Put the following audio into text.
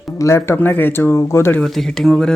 Laptop नाही का याच्या गोधडीवरती हिटिंग वगैरे.